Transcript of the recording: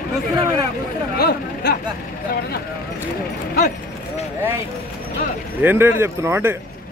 ఏం రేటు చెప్తున్నావు అంటే?